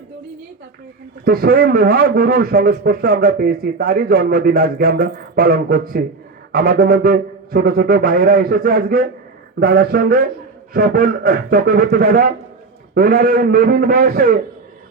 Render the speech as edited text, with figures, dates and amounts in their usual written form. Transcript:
তো সেই মহাগুরুর সংস্পর্শ আমরা পেয়েছি, তারই জন্মদিন আজকে আমরা পালন করছি। আমাদের মধ্যে ছোট ছোট ভাইয়েরা এসেছে আজকে দাদার সঙ্গে, স্বপন চক্রবর্তী দাদা, ওনার এই নবীন বয়সে।